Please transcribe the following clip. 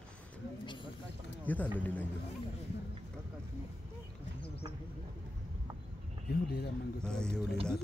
የት አለ ሌላኛው? ይኸው ሌላ መንገድ። ይኸው ሌላ።